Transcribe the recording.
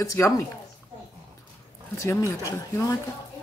It's yummy. It's yummy, actually. You don't like it?